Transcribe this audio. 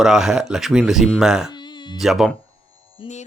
வராக லக்ஷ்மி நரசிம்ம ஜபம்.